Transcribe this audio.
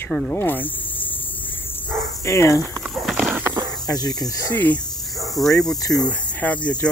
Turn it on, and as you can see, we're able to have the